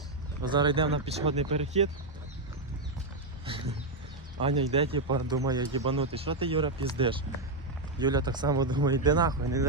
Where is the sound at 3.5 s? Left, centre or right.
Centre.